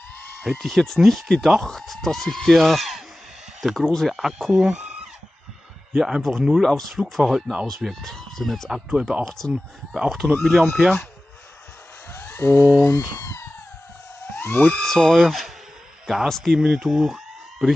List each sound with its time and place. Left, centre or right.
0.4 s speech: centre
4.1 s speech: centre
4.6 s a sound: centre
5.9 s speech: centre
12.1 s speech: left
13.2 s cat: left
14.3 s a sound: left
14.9 s speech: centre